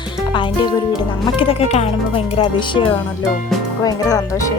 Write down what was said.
അപ്പോൾ അതിന്റെയൊക്കെ ഒരു വീഡിയോ. നമുക്കിതൊക്കെ കാണുമ്പോൾ ഭയങ്കര അതിശയമാണല്ലോ, നമുക്ക് ഭയങ്കര സന്തോഷമല്ലേ.